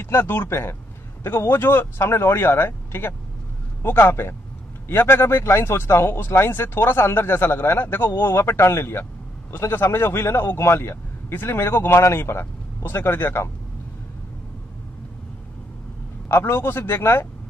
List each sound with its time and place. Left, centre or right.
0.0 s speech: left
16.3 s speech: left